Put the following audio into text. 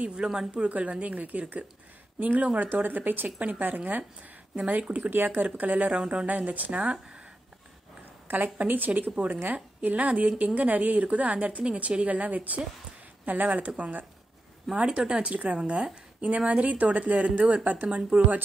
இவ்வளோ மண்புழுக்கள் வந்து எங்களுக்கு இருக்குது. நீங்களும் உங்களோட தோட்டத்தில் போய் செக் பண்ணி பாருங்கள். இந்த மாதிரி குட்டி குட்டியாக கருப்பு கலரில் ரவுண்ட் ரவுண்டாக இருந்துச்சுன்னா கலெக்ட் பண்ணி செடிக்கு போடுங்க. இல்லைனா அது எங்கே நிறைய இருக்குதோ அந்த இடத்துல நீங்கள் செடிகள்லாம் வச்சு நல்லா வளர்த்துக்கோங்க. மாடி தோட்டம் வச்சுருக்கிறவங்க இந்த மாதிரி தோட்டத்தில் இருந்து ஒரு 10 மண்புழுவாச்சும்.